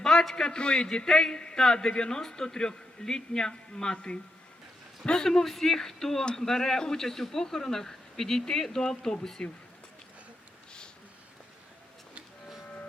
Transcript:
Батька, троє дітей та 93-літня мати. Просимо всіх, хто бере участь у похоронах, підійти до автобусів.